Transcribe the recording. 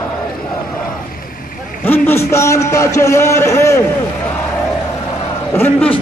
हिंदुस्तान का जो यार है, हिंदुस्तान।